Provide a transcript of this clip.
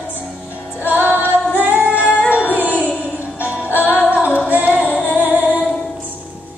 Darling, we are meant.